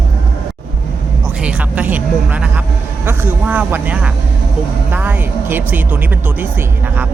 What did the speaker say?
โอเคครับ ก็เห็นมุมแล้วนะครับ ก็คือว่าวันเนี้ยผมได้ KFC ตัวนี้เป็นตัวที่ 4 นะครับ